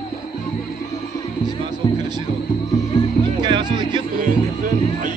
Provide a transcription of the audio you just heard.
一番そう苦しいところ。一回あそこでギュッと。